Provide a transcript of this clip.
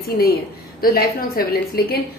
नहीं है, तो life long surveillance. लेकिन।